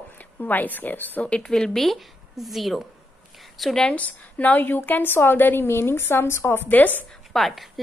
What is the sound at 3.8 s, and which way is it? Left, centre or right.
A woman's voice, left.